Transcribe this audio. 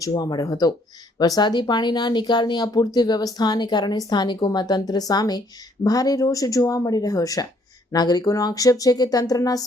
જોવા મળ્યો હતો. વરસાદી પાણીના નિકાલની અપૂરતી વ્યવસ્થાને કારણે સ્થાનિકોમાં તંત્ર સામે ભારે રોષ જોવા મળી રહ્યો છે. નાગરિકોનો આક્ષેપ છે કે તંત્રના